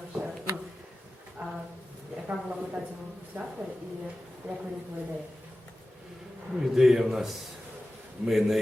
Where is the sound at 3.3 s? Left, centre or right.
Right.